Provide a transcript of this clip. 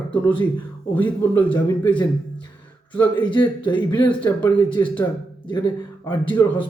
প্রাক্তন ওসি অভিজিৎ মণ্ডল জামিন পেয়েছেন। সুতরাং এই যে এভিডেন্স ট্যাম্পারিংয়ের চেষ্টা, যেখানে আরজিকর।